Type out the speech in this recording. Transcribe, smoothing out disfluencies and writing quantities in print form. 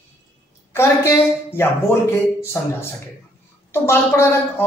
करके या बोल के समझा सके। तो बाल प्रेरक।